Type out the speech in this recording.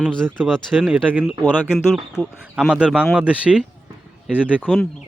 দেখতে পাচ্ছেন, এটা কিন্তু ওরা কিন্তু আমাদের বাংলাদেশি। এই যে দেখুন।